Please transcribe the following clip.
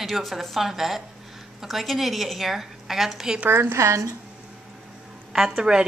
Do it for the fun of it. Look like an idiot here. I got the paper and pen at the ready.